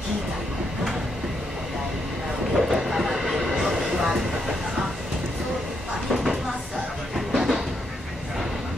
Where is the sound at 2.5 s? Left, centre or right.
Centre.